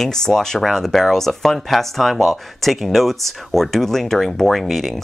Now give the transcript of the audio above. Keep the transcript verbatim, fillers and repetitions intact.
Ink slosh around the barrel is a fun pastime while taking notes or doodling during boring meetings.